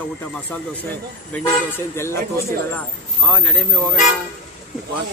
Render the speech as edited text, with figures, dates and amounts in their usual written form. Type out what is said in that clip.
ಊಟ, ಮಸಾಲೆ ದೋಸೆ, ಬೆಣ್ಣೆ ದೋಸೆ ಅಂತೆಲ್ಲ ತೋರಿಸ್ತಿರಲ್ಲ. ನಡೆಮಿ ಹೋಗೋಣ.